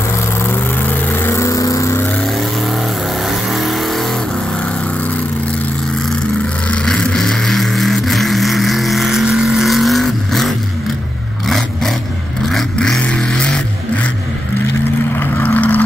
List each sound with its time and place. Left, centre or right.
0.4 s vehicle: left
1.3 s vehicle: left
2.2 s vehicle: centre
6.7 s vehicle: centre
15.4 s vehicle: left